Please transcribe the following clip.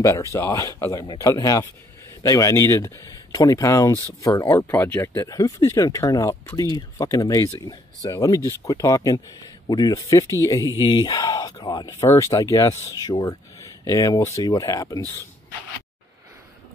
Better. So I was like, I'm gonna cut it in half. But anyway, I needed 20 pounds for an art project that hopefully is going to turn out pretty fucking amazing. So let me just quit talking. We'll do the 50 AE, oh God, first, I guess, sure. And we'll see what happens.